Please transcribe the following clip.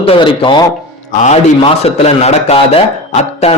வரைக்கும் ஆடி மாசத்துல நடக்காத அத்தனை.